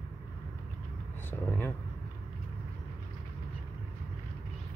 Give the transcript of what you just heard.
So yeah.